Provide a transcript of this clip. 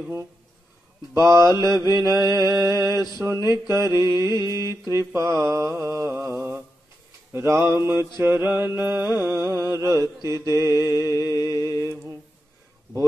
बाल विनय सुन करी कृपा, राम चरण रति देहु।